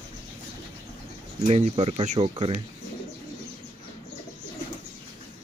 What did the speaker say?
लें जी, पर का शौक करें।